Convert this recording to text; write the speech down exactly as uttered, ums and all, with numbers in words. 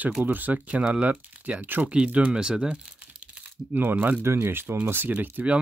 Olursak kenarlar yani çok iyi dönmese de normal dönüyor işte, olması gerektiği. Ama